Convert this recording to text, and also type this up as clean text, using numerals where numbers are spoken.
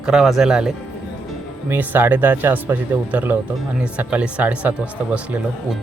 11 वाजायला आले. मी 10:30च्या आसपास इथे उतरलो होतो आणि सकाळी 7:30 वाजता बसलेलो.